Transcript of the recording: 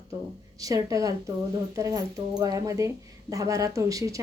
Shirt घालतो, धोतर घालतो, गळ्यामध्ये 10-12 तुळशीच्या.